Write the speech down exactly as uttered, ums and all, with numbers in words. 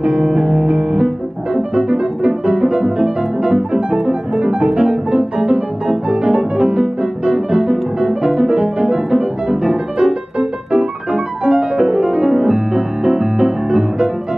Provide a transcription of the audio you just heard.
(no speech)